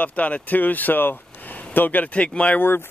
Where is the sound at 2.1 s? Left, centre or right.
Left.